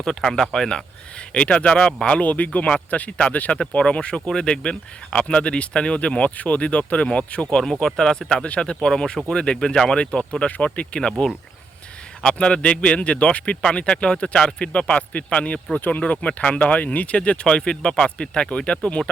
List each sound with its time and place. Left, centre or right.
0.0 s speech: centre
1.3 s speech: left
3.1 s speech: centre
7.5 s speech: centre; by 11.1 s left
12.3 s speech: left
17.2 s speech: centre